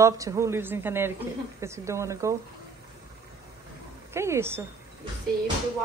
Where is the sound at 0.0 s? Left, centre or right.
Centre.